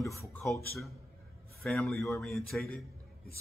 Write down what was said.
Wonderful culture, family orientated. It's